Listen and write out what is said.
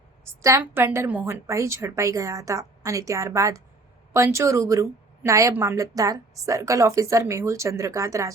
Stamp vendor Mohanbhai ઝડપાઈ ગયા હતા અને ત્યારબાદ પંચો રૂબરૂ નાયબ મામલતદાર, સર્કલ ઓફિસર મેહુલ ચંદ્રકાંત.